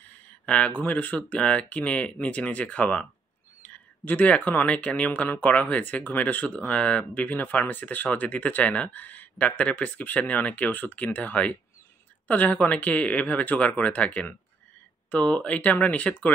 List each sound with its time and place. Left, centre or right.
0.5 s speech: left